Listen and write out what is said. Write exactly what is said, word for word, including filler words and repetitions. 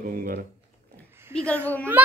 गर। विकल्पको।